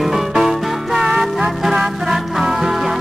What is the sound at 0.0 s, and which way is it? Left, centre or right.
Music, centre.